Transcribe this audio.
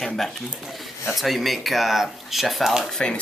Came back to me. That's how you make Chef Alec famous.